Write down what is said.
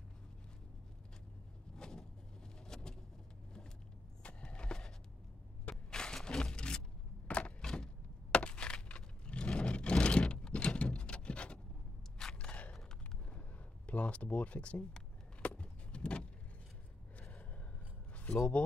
Plasterboard fixing, floorboard.